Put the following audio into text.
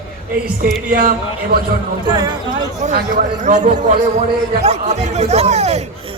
এই স্টেডিয়াম এবছর নতুন, একেবারে নবকলেবরে যেন আবির্ভূত হয়েছে।